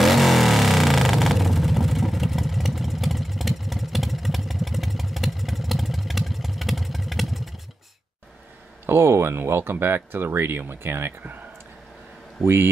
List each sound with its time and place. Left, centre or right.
0.0 s vehicle: centre
8.8 s speech: right
12.4 s speech: centre